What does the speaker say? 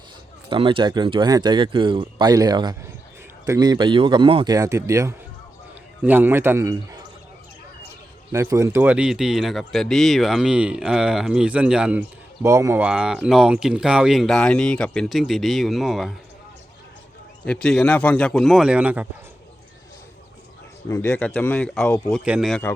ถ้าไม่ใช้เครื่องช่วยหายใจก็คือไปแล้วครับ ถึงนี้ไปอยู่กับหมอแค่อาทิตย์เดียว ยังไม่ทันได้ฟื้นตัวดีทีนะครับ แต่ดีว่ามีสัญญาณบอกมาว่าน้องกินข้าวเองได้นี่ครับเป็นสิ่งที่ดีคุณหมอว่า FC ก็น่าฟังจากคุณหมอแล้วนะครับ ลุงเดียก็จะไม่เอาพูดแค่เนื้อเขา